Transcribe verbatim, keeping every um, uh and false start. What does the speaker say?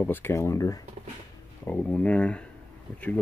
Elvis calendar. Old one there. What you